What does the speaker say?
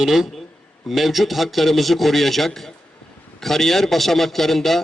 Mevcut haklarımızı koruyacak, kariyer basamaklarında.